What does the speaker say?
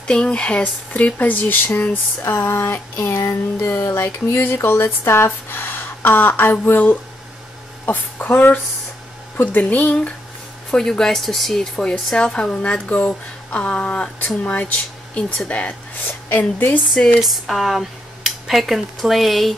Thing has three positions and like music, all that stuff. I will of course put the link for you guys to see it for yourself. I will not go too much into that. And this is PackNPlay.